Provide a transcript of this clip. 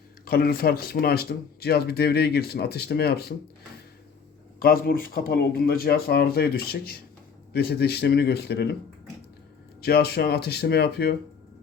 Kalorifer kısmını açtım. Cihaz bir devreye girsin, ateşleme yapsın. Gaz borusu kapalı olduğunda cihaz arızaya düşecek. Reset işlemini gösterelim. Cihaz şu an ateşleme yapıyor.